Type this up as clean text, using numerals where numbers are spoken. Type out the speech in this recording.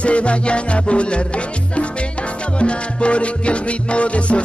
Se vayan a volar, porque el ritmo de